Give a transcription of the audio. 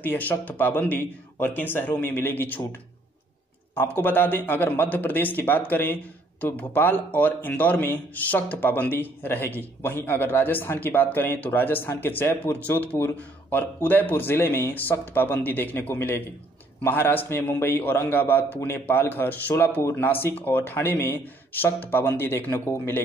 है सख्त पाबंदी और किन शहरों में मिलेगी छूट। आपको बता दें, अगर मध्य प्रदेश की बात करें तो भोपाल और इंदौर में सख्त पाबंदी रहेगी। वहीं अगर राजस्थान की बात करें तो राजस्थान के जयपुर, जोधपुर और उदयपुर जिले में सख्त पाबंदी देखने को मिलेगी। महाराष्ट्र में मुंबई, औरंगाबाद, पुणे, पालघर, सोलापुर, नासिक और ठाणे में सख्त पाबंदी देखने को मिलेगी।